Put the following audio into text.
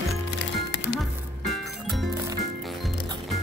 Aha.